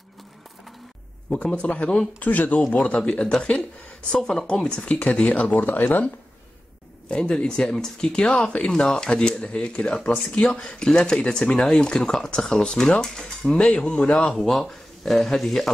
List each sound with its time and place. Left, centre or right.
1.3 s a man's voice: left
2.7 s a man's voice: left
5.6 s speech: left
7.1 s speech: centre
10.3 s a man's voice: left
10.6 s a man's voice: centre
14.4 s speech: centre